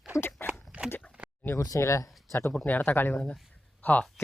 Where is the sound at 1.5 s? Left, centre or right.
Left.